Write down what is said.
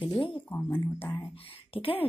के लिए कॉमन होता है, ठीक है।